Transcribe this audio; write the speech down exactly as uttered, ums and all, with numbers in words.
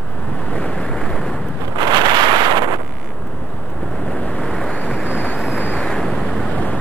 (no speech)